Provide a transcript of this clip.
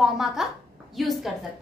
Comma का use कर सकते।